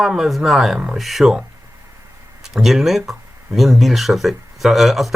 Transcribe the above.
Вами знаємо, що дільник, він більше за.